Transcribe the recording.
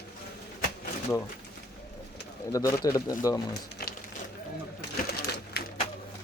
ধরো, এটা ধরো তো, এটা ধরো মনে হচ্ছে।